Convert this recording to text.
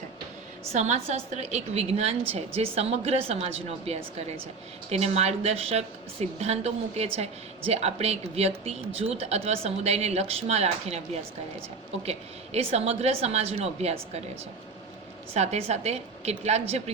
સમાજશાસ્ત્ર એક વિજ્ઞાન છે જે સમગ્ર સમાજનો અભ્યાસ કરે છે. તેને માર્ગદર્શક સિદ્ધાંતો મૂકે છે, જે આપણે એક વ્યક્તિ, જૂથ અથવા સમુદાયને લક્ષ્યમાં રાખીને અભ્યાસ કરે છે. ઓકે, એ સમગ્ર સમાજનો અભ્યાસ કરે છે. સાથે સાથે કેટલાક જે